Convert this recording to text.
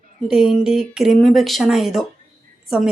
అంటే ఏంటి క్రిమి భక్షణ ఏదో. సమ్.